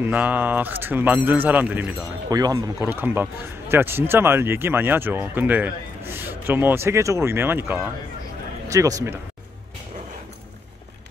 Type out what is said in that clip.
Nacht 만든 사람들입니다. 고요한 밤, 거룩한 밤. 제가 진짜 말 얘기 많이 하죠. 근데 저 뭐 세계적으로 유명하니까 찍었습니다.